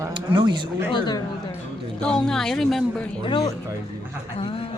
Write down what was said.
No, he's older. Older, older. Oo nga, I remember him. 4 years, 5 years. Ah.